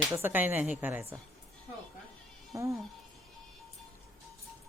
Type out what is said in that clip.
तसं काही नाही हे करायचं. हो का? हं.